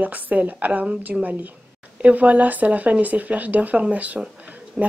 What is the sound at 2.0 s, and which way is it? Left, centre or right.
Speech, right.